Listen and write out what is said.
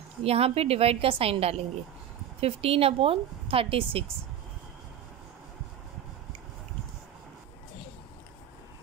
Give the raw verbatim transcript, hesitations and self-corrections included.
यहाँ पे डिवाइड का साइन डालेंगे, fifteen upon thirty six.